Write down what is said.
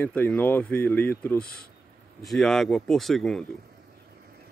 49 litros de água por segundo.